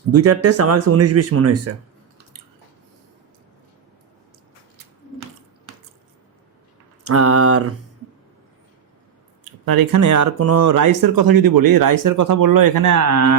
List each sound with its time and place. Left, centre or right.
0.1 s speech: right
7.0 s speech: right
9.4 s speech: right